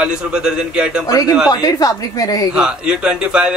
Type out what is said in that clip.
40 रुपए दर्जन की आइटम और एक इम्पोर्टेड फैब्रिक में रहेगी। हाँ, ये 25